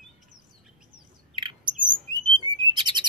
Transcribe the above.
(no speech)